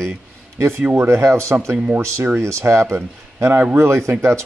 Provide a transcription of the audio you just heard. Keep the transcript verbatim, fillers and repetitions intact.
If you were to have something more serious happen. And I really think that's